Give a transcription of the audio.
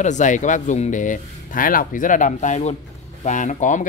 Rất là dày, các bác dùng để thái lọc thì rất là đầm tay luôn. Và nó có một cái.